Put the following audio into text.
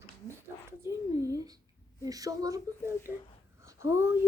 Biz de değil miyiz? Eşyalarımız nerede? Hayır.